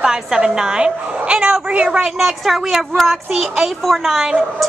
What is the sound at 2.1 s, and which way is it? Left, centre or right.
A woman's voice, centre.